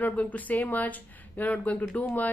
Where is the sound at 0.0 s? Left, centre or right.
Left.